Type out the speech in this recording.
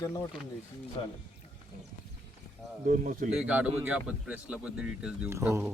त्यांना वाटून द्यायची. चालेल. दोन महसूल. एक आडवं घ्या, आपण प्रेसला पण डिटेल्स देऊ. हो.